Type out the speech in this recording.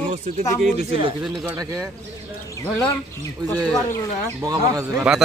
মসজিদের দিকেই দিছিল, কি জানি কটাকে ধরলাম, ওই যে বকা বকা যে।